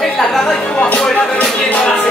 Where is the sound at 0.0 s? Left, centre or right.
Centre.